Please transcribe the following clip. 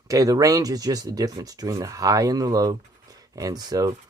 Okay, the range is just the difference between the high and the low. And so